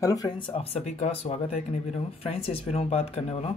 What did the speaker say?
Hello friends, आप सभी का स्वागत है एक नई वीडियो में। फ्रेंड्स, इस वीडियो में बात करने वाला हूँ।